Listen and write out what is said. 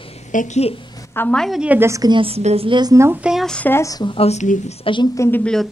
É que a maioria das crianças brasileiras não tem acesso aos livros. A gente tem biblioteca.